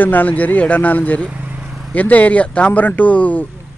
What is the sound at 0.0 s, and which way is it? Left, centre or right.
Speech, left.